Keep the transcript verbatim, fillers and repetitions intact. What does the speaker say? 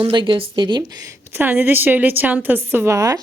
Onu da göstereyim. Bir tane de şöyle çantası var.